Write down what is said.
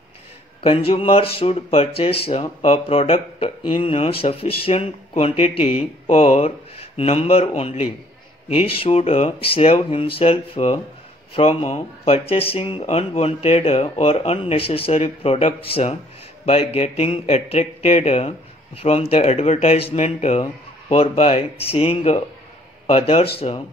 Consumer should purchase a product in sufficient quantity or number only. He should save himself from purchasing unwanted or unnecessary products by getting attracted from the advertisement or by seeing others.